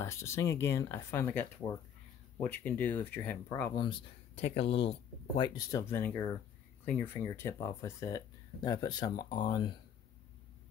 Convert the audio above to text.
Last to sing again. I finally got to work. What you can do if you're having problems, take a little white distilled vinegar, clean your fingertip off with it. Then I put some on.